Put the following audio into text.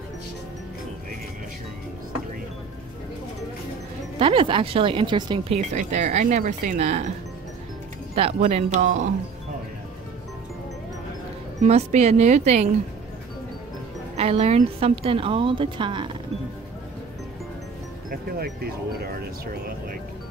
Oh, baby mushrooms, 3. That is actually an interesting piece right there. I never seen that. That wooden bowl. Oh, yeah. Must be a new thing. I learn something all the time. I feel like these wood artists are a lot like